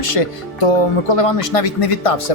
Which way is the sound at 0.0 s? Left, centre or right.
Left.